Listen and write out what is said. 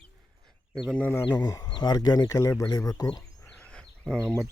ಇದನ್ನು ನಾನು ಆರ್ಗ್ಯಾನಿಕಲ್ಲೇ ಬೆಳಿಬೇಕು. ಮತ್ತು.